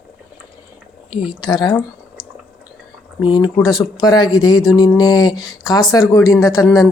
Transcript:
ಈ ಥರ ಮೀನು ಕೂಡ ಸೂಪರಾಗಿದೆ. ಇದು ನಿನ್ನೆ ಕಾಸರಗೋಡಿಂದ ತಂದಂಥ.